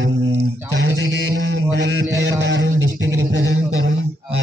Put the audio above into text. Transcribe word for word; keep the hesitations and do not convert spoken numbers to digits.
ଚାହୁଁଛି କି ଇନୁ ଭଲ ପ୍ଲେୟର ବାହାରୁ, ଡିଷ୍ଟ୍ରିକ୍ଟ ରିପ୍ରେଜେଣ୍ଟ କରୁନ୍।